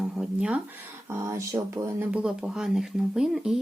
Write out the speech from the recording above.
Дня, щоб не було поганих новин і.